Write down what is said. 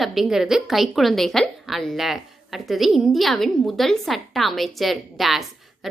அப்படிங்கிறது கைக்குழந்தைகள் அல்ல. அடுத்தது இந்தியாவின் முதல் சட்ட அமைச்சர் டேஸ்.